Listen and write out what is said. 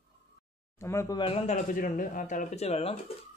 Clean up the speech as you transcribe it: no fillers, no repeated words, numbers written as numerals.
നമ്മളിപ്പോൾ വെള്ളം തിളപ്പിച്ചിട്ടുണ്ട്. ആ തിളപ്പിച്ച വെള്ളം